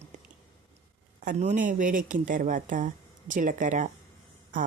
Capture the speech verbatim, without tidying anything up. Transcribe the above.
ఆ నూనె వేడెక్కిన తర్వాత జీలకర్ర.